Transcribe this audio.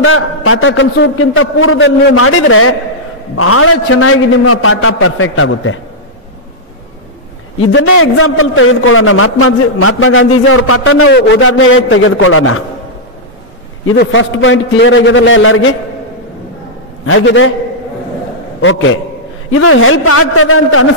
ಪಾಠ ಕಲಿಸೋಕ್ಕಿಂತ ಪೂರ್ವದಲ್ಲಿ ನೀವು ಮಾಡಿದ್ರೆ ಬಹಳ ಚೆನ್ನಾಗಿ ನಿಮ್ಮ ಪಾಠ ಪರ್ಫೆಕ್ಟ್ ಆಗುತ್ತೆ. ಇದನ್ನೇ ಎಕ್ಸಾಂಪಲ್ ತೆಗೆದುಕೊಳ್ಳೋಣ, ಮಹಾತ್ಮ ಗಾಂಧೀಜಿ ಅವ್ರ ಪಾಠನ ಉದಾಹರಣೆಯಾಗಿ ತೆಗೆದುಕೊಳ್ಳೋಣ. ಇದು first point clear ಆಗಿದೆಲ್ಲ ಎಲ್ಲರಿಗೆ? ಆಗಿದೆ? ಓಕೆ. ಇದು ಹೆಲ್ಪ್ ಆಗ್ತದ ಅಂತ.